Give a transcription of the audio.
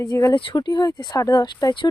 গেলে ছুটি হয়েছে 10:30টায় ছুটি।